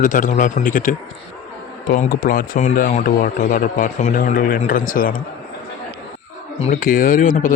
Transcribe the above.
എടുത്തായിരുന്നു platform ticket. അപ്പോൾ നമുക്ക് പ്ലാറ്റ്ഫോമിന്റെ അങ്ങോട്ട് പോകാം കേട്ടോ. അതാണ് പ്ലാറ്റ്ഫോമിന്റെ അങ്ങോട്ടുള്ള എൻട്രൻസ്. അതാണ്. നമ്മൾ കയറി വന്നപ്പോൾ.